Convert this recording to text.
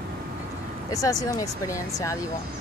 Esa ha sido mi experiencia, digo.